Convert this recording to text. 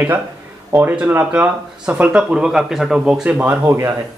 का, और ये चैनल आपका सफलतापूर्वक आपके set top box से बाहर हो गया है।